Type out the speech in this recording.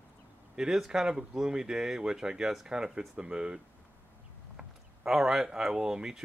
It is kind of a gloomy day, which I guess kind of fits the mood. All right, I will meet you.